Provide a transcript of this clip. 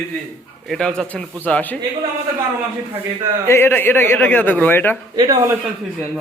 জি। এটাও চাচ্ছেন 85। এগুলো আমাদের 12 মাসে থাকে। এটা এটা কি জাতের গরু ভাই এটা? এটা হলস্টাইন ফ্রিজিয়ান।